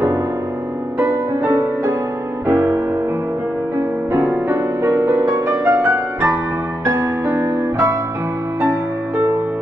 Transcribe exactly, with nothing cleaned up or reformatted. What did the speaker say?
(no speech)